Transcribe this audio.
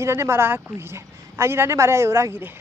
Anyina nĩ marakuire, anyina nĩ mareyũragire.